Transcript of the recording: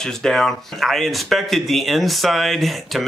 Down. I inspected the inside to